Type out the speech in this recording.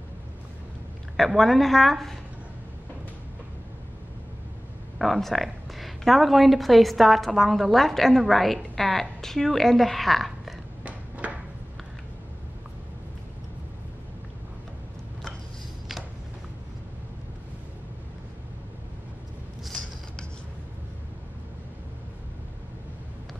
At 1.5. Oh, I'm sorry. Now we're going to place dots along the left and the right at 2.5.